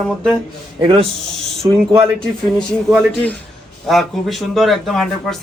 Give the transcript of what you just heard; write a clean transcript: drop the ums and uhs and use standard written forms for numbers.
মধ্যে এগুলো swing quality, finishing quality খুবই সুন্দর, একদম 100%।